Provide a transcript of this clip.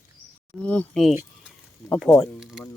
นี่มาพอ